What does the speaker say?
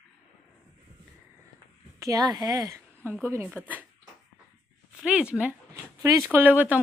क्या है हमको भी नहीं पता। फ्रिज में, फ्रिज खोले हुए तो।